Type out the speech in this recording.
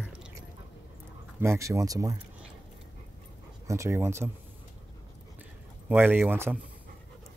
Max, you want some more? Hunter, you want some? Wiley, you want some?